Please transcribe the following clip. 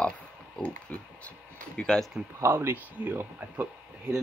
Off. Oh, you guys can probably hear I put hidden.